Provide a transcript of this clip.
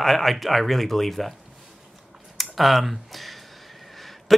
I really believe that. But